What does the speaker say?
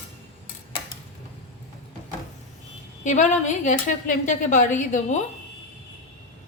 এবার আমি গ্যাসের ফ্লেমটাকে বাড়িয়ে দেবো।